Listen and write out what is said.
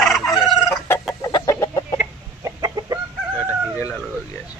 মুরগি আছে, এটা হিরেলাল মুরগি আছে।